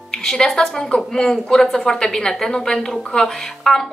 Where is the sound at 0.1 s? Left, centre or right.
Centre.